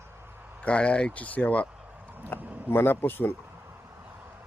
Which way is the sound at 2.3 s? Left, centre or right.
Left.